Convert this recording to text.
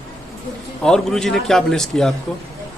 और गुरुजी ने क्या ब्लेस किया आपको?